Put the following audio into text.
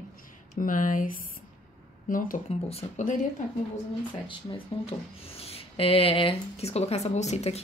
Mas não tô com bolsa. Poderia estar com bolsa Manset, mas não tô. Quis colocar essa bolsita aqui.